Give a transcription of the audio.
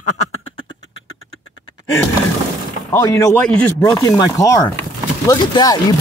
Oh, you know what? You just broke in my car. Look at that. You